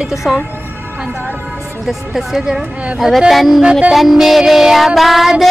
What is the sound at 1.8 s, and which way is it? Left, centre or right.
A woman's voice, centre.